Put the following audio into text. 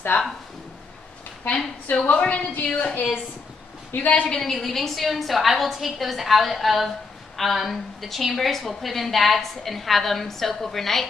Stop. Okay, so what we're going to do is, you guys are going to be leaving soon, so I will take those out of the chambers. We'll put them in bags and have them soak overnight.